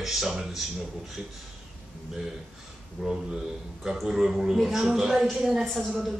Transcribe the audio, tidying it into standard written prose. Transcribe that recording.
სამედიცინო კუთხით მე უბრალოდ გაკვირვებული ვარ ცოტა. მე გამომდინარე იქედან, რაც საზოგადოებრივ.